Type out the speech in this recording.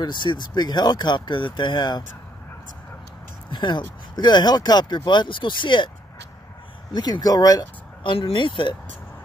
To see this big helicopter that they have. Look at that helicopter, bud. Let's go see it. You can go right underneath it.